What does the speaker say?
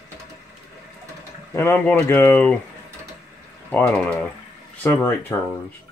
And I'm going to go, well, I don't know, 7 or 8 turns.